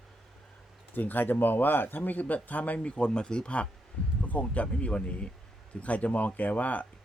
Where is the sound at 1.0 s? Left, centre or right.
Left.